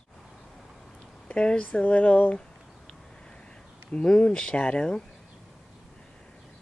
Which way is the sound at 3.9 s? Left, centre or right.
Centre.